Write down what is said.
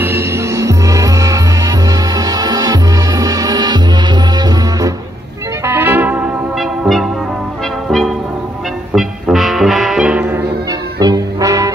(no speech)